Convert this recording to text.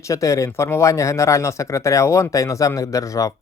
4. Інформування Генерального секретаря ООН та іноземних держав.